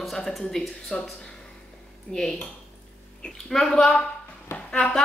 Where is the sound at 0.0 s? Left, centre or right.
Centre.